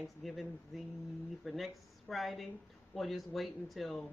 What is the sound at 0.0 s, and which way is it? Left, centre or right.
Speech, centre.